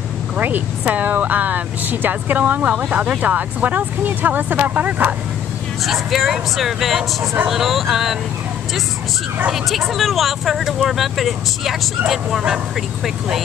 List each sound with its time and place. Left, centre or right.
0.4 s speech: right
5.9 s speech: centre
9.5 s speech: centre